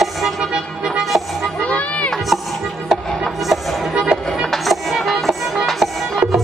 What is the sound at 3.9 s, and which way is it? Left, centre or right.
Music, centre.